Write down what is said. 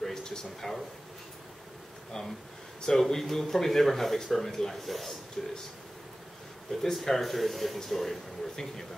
Raised to some power. So we will probably never have experimental access to this. But this character is a different story, and we're thinking about.